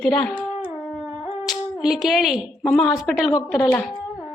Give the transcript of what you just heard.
ಇಲ್ಲಿ ಕೇಳಿ, ಮಮ್ಮ ಹಾಸ್ಪಿಟಲ್ಗೆ ಹೋಗ್ತಾರಲ್ಲ.